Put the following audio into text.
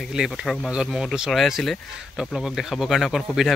থাকিলে এই পথাৰৰ মাজত ম'হটো চৰাই আছিলে, তো আপোনালোকক দেখাবৰ কাৰণে অকণ সুবিধা।